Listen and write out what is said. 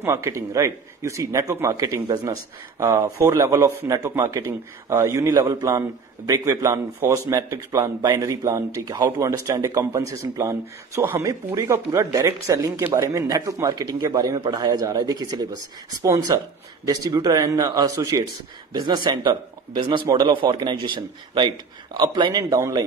Marketing, right? You see network marketing business, four level of network marketing, unilevel plan, breakaway plan, force matrix plan, binary plan, ठीक है, how to understand a compensation plan. So हमें पूरे का पूरा direct selling के बारे में, network marketing के बारे में पढ़ाया जा रहा है। देखिए syllabus, sponsor, distributor and associates, business center, business model of organization, right, upline and downline.